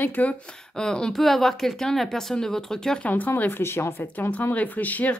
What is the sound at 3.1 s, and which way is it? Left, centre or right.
Speech, left.